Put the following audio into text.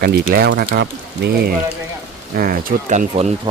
กันอีกแล้วนะครับ นี่ ชุดกันฝน